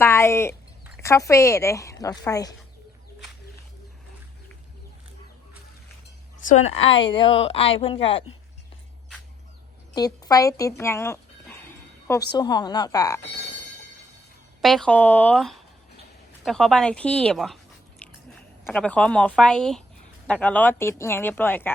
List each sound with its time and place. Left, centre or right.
0.0 s speech: centre
6.4 s a woman's voice: left
9.9 s a woman's voice: centre
14.6 s speech: centre